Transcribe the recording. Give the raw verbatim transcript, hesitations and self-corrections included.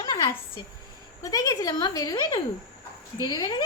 না হাসছে। কোথায় গেছিলাম মা? বেরু বেরু বেরু বেরু।